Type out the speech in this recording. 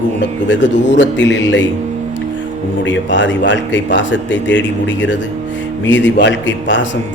உனக்கு வெகு தூரத்தில் இல்லை. உன்னுடைய பாதி வாழ்க்கை பாசத்தை தேடி முடிகிறது. மீதி வாழ்க்கை பாசம்.